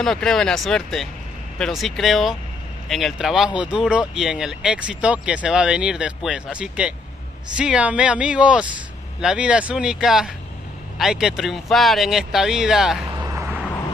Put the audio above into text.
No creo en la suerte, pero sí creo en el trabajo duro y en el éxito que se va a venir después. Así que síganme, amigos, la vida es única, hay que triunfar en esta vida.